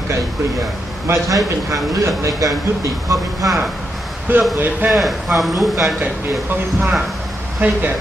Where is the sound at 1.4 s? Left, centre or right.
Right.